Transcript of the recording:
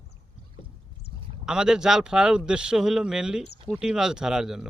আমাদের জাল ফেলার উদ্দেশ্য হলো মেনলি পুঁটি মাছ ধরার জন্য।